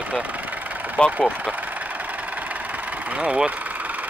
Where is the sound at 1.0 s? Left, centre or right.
Centre.